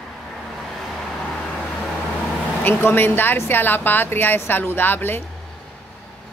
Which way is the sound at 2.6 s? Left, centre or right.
Left.